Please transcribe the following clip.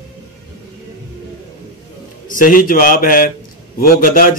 सही जवाब है वो गधा।